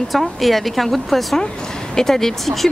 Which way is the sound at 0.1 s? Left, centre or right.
Centre.